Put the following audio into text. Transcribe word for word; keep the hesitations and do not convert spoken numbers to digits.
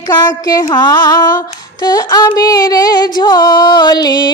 का के हाथ अबीर झोली।